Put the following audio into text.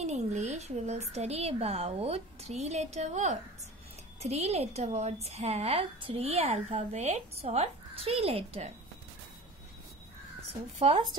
In English, we will study about three letter words. Three letter words have three alphabets or three letters. So first